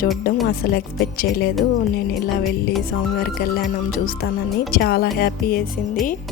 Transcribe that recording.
చూడడం అసలు ఎక్స్పెక్ట్ చేయలేదు. నేను ఇలా వెళ్ళి స్వామివారి కళ్యాణం చూస్తానని చాలా హ్యాపీ వేసింది.